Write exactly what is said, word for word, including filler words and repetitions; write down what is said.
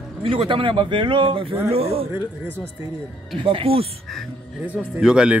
Bino kotambola na bavelo. Bavelo. Raison stérile. Bapusu. Yoka.